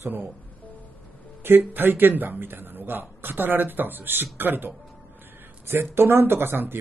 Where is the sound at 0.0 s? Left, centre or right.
Right.